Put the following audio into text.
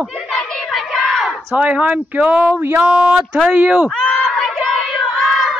زندگی بچاؤ۔ ژھایہِ ہامہِ کیو یاد تھٲیِو۔ آب بچٲیِو، آب۔